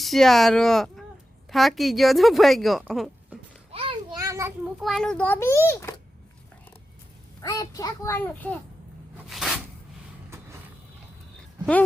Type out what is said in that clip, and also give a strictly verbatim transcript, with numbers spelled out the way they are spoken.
શારો થાકી ગયો તો ભાઈ ગયો. એ ન્યા નથી મૂકવાનું દોબી, અહીંયા ફેંકવાનું છે. હું.